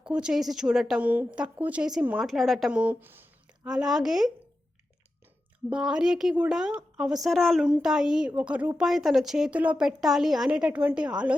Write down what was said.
తక్కువ చేసి చూడటము, తక్కువ చేసి మాట్లాడటము, అలాగే భార్యకి కూడా అవసరాలు ఉంటాయి, ఒక రూపాయి తన చేతిలో పెట్టాలి అనేటటువంటి ఆలోచన.